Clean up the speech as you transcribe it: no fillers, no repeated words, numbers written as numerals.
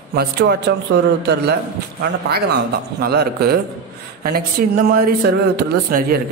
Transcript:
Must வாட்சான்னு சொல்கிறது தெரில, ஆனால் பார்க்கலாம், அதுதான் நல்லாயிருக்கு. அண்ட் நெக்ஸ்ட்டு இந்த மாதிரி சர்வைவல் த்ரில்லர்ஸ் நிறைய இருக்குது.